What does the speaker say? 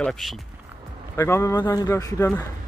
Lepší. Tak máme momentálně další den.